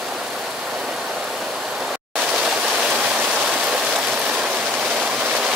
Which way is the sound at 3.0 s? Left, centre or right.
Centre.